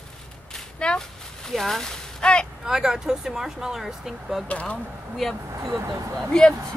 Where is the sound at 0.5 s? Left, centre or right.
Centre.